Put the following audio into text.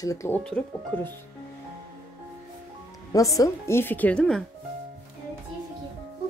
Karşılıklı oturup okuruz. Nasıl? İyi fikir değil mi? Evet, iyi fikir. Bu